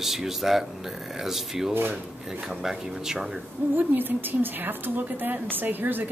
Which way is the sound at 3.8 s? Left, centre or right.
Right.